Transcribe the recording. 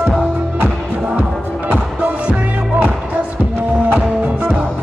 Don't say you won't, just flow.